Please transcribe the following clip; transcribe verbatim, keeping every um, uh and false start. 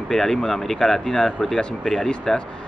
Imperialismo de América Latina, de las políticas imperialistas.